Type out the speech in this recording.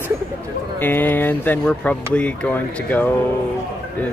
And then we're probably going to go.